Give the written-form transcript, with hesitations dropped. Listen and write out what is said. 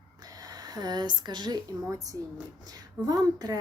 Скажи емоції ні. Вам треба.